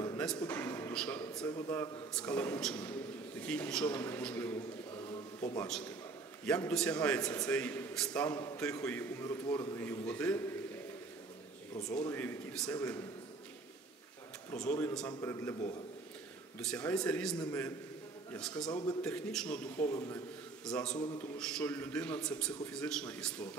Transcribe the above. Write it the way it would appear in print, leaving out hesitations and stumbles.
Неспокійна душа – це вода скаламучена, в якій нічого неможливо побачити. Як досягається цей стан тихої, умиротвореної води, прозорої, в якій все видно, прозорої насамперед для Бога? Досягається різними, я сказав би, технічно-духовими засобами, тому що людина – це психофізична істота.